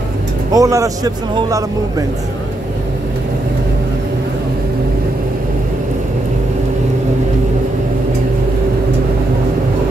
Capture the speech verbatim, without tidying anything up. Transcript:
Whole lot of ships and whole lot of movement.